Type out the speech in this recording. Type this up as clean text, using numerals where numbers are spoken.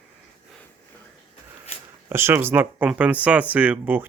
А ще в знак компенсації, бо.